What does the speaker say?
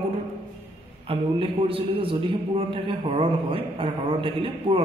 আমি উল্লেখ কৰিছিলোঁ যে যদিহে পূৰণ থাকে হৰণ হয় আৰু হৰণ থাকিলে পূৰণ।